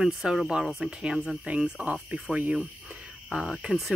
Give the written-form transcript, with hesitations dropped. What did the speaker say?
And soda bottles and cans and things off before you consume.